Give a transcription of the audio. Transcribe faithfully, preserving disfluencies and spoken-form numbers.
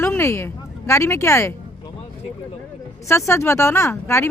मालूम नहीं है गाड़ी में क्या है? सच सच बताओ ना, गाड़ी।